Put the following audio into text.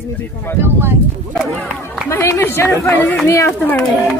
My name is Jennifer, and this is me after my race.